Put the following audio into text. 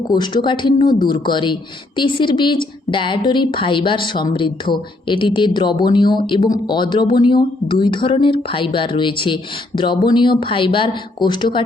কোষ্ঠকাঠিন্য দূর করে। তিসির বীজ ডায়েটরি ফাইবার সমৃদ্ধ। এটিতে দ্রবণীয় এবং অদ্রবণীয় দুই ধরনের ফাইবার রয়েছে। দ্রবণীয় ফাইবার কোষ্ঠকাঠিন্য।